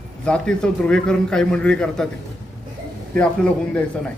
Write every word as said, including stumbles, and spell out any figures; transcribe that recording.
जातीचं ध्रुवीकरण काही मंडळी करतात, ते आपल्याला होऊन द्यायचं नाही.